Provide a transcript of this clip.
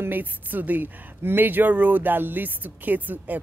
To the major road that leads to Ketu.